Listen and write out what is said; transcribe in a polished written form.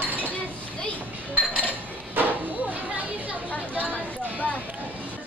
Just steak. Can I use that when you get done? Bye.